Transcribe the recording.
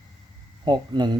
61